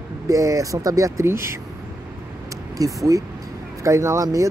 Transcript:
Santa Beatriz, que fui. Fica ali na Alameda.